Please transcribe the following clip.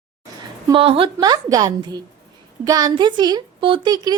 মহাত্মা গান্ধী। গান্ধীজির প্রতিকৃতি।